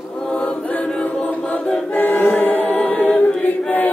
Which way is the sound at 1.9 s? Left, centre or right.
Left.